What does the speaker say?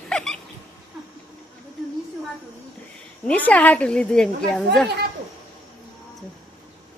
નિશા હાટું લીધું એમ કે આમ જો.